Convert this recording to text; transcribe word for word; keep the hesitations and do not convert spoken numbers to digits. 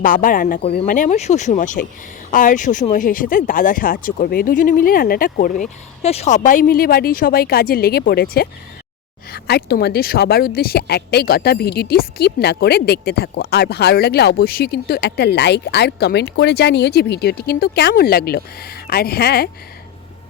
বাবা রান্না করবে, মানে আমার শ্বশুরমশাই, আর শ্বশুরমশাইয়ের সাথে দাদা সাহায্য করবে, দুজনে মিলে রান্নাটা করবে। তো সবাই মিলে বাড়ির সবাই কাজে লেগে পড়েছে। আর তোমাদের সবার উদ্দেশ্যে একটাই কথা, ভিডিওটি স্কিপ না করে দেখতে থাকো। আর ভালো লাগলে অবশ্যই কিন্তু একটা লাইক আর কমেন্ট করে জানিও যে ভিডিওটি কিন্তু কেমন লাগলো। আর হ্যাঁ।